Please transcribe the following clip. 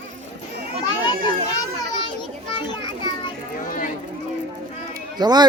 Jamai.